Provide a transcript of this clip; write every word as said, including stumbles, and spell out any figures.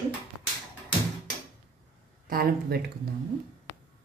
తాలింపు పెట్టుకుందాము.